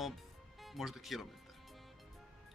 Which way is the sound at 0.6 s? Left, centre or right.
Centre.